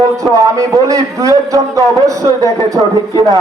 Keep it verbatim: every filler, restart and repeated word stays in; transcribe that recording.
বলছো, আমি বলি দু একজনকে অবশ্যই দেখেছো, ঠিক কিনা?